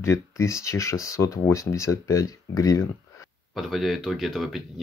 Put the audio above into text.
2685 гривен. Подводя итоги этого.